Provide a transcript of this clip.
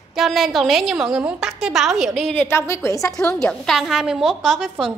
Cho nên còn nếu như mọi người muốn tắt cái báo hiệu đi thì trong cái quyển sách hướng dẫn trang 21 có cái phần.